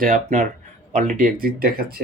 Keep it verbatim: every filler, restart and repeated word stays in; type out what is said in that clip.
যে আপনার already exit দেখাচ্ছে।